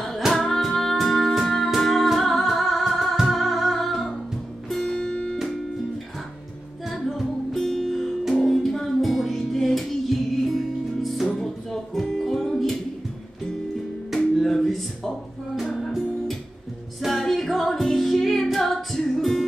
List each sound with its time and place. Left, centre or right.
0.3 s music: centre
6.9 s music: centre
11.2 s music: centre
14.1 s music: centre